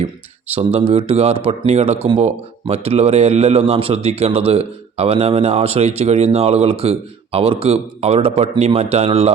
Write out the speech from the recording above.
സ്വന്തം വീട്ടുകാർ പട്ടിണി കിടക്കുമ്പോൾ മറ്റുള്ളവരെയല്ലല്ലോ നാം ശ്രദ്ധിക്കേണ്ടത്. അവനവനെ ആശ്രയിച്ച് കഴിയുന്ന ആളുകൾക്ക് അവർക്ക് അവരുടെ പട്ടിണി മാറ്റാനുള്ള.